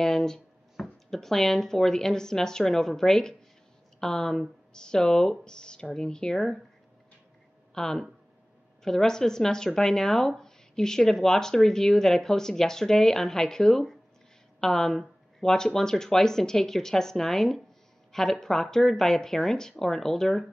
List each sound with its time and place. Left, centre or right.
0.0 s a sound: centre
1.1 s speech: centre
7.7 s speech: centre